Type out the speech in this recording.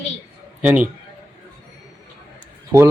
એની. ફૂલ.